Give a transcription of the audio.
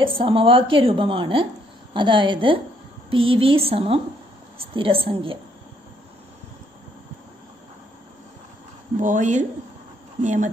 സമവാക്യ രൂപമാണ്. അതായത് PV സമം സ്ഥിരസംഖ്യ. ബോയിൽ നിയമ.